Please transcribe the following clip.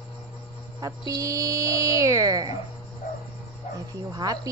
Appear. If you happy.